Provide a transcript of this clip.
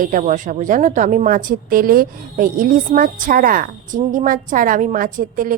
বসাবো। জানো তো, আমি মাছের তেলে ইলিশ মাছ ছাড়া, চিংড়ি মাছ ছাড়া আমি মাছের তেলে।